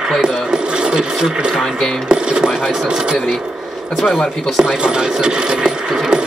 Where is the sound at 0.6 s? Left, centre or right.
Right.